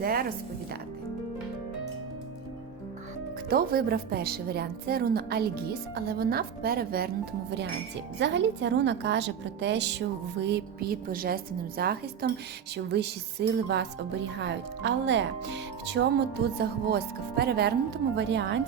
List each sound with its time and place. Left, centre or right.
0.0 s a woman's voice: right
3.5 s a woman's voice: right
8.2 s a woman's voice: right